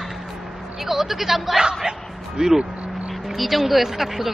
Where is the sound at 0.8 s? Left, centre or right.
Centre.